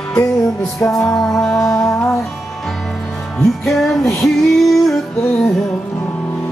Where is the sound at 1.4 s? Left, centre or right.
Centre.